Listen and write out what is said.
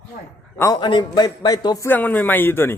เอาอันนี้ใบตัวเฟืองมันใหม่ๆอยู่ตัวนี้